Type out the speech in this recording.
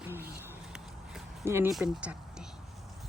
นี่อันนี้เป็นจัดนี่